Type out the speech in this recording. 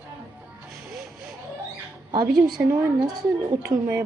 Abicim sen oyun nasıl oturmaya